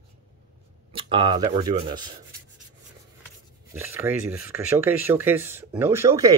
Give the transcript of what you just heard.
That we're doing this. This is crazy. This is showcase, showcase, no showcase.